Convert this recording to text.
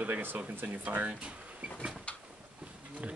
But they can still continue firing.